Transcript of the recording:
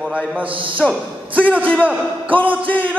もらいましょう。次のチームはこのチーム。